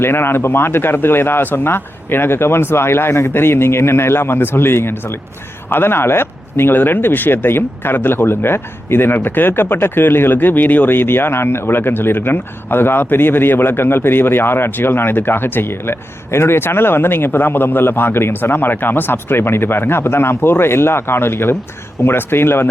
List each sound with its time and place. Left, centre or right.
0.0 s speech: left